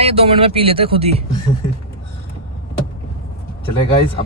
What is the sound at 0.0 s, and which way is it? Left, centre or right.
Speech, centre.